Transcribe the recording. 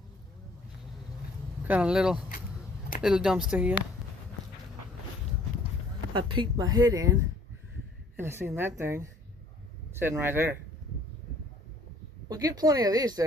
Got a little dumpster here. I peeked my head in and I seen that thing sitting right there. We'll get plenty of these.